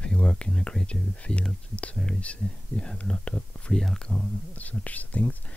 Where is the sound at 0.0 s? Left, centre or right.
Centre.